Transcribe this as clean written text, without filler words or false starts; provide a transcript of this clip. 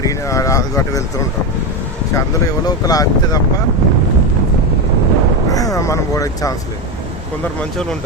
అటు వెళ్తూ ఉంటారు. సో అందులో ఎవరో ఒకరు ఆపితే తప్ప మనం పోవడానికి ఛాన్స్ లేదు. కొందరు మంచి వాళ్ళు ఉంటారు.